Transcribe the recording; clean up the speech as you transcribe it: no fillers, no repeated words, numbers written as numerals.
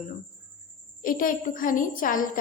এটা একটুখানি চালটা।